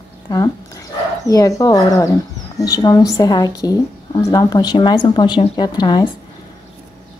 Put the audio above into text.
Tá? E agora, olha, a gente vai encerrar aqui, vamos dar um pontinho, mais um pontinho aqui atrás.